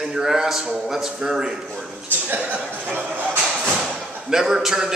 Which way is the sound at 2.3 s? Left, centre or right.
Right.